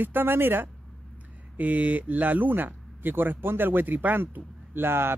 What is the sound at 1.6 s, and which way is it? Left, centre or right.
Speech, right.